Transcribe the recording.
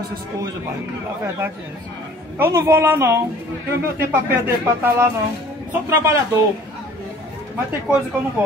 Essas coisas, Barrigudo. A verdade é essa. Eu não vou lá não. Tenho meu tempo para perder para estar lá não. Sou trabalhador. Mas tem coisa que eu não gosto.